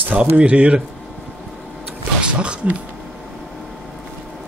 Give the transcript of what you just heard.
Haben wir hier ein paar Sachen.